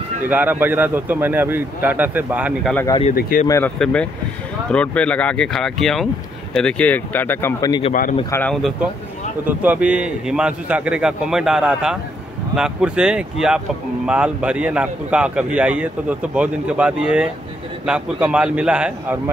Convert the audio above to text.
11 बज रहा है दोस्तों। मैंने अभी टाटा से बाहर निकाला गाड़ी। ये देखिए मैं रास्ते में रोड पे लगा के खड़ा किया हूँ। ये देखिए एक टाटा कंपनी के बाहर में खड़ा हूँ दोस्तों। तो दोस्तों अभी हिमांशु साकरे का कमेंट आ रहा था नागपुर से कि आप माल भरिए नागपुर का, कभी आइए। तो दोस्तों बहुत दिन के बाद ये नागपुर का माल मिला है और मैं।